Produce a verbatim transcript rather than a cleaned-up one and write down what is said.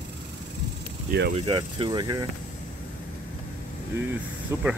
Yeah, we got two right here. It's super.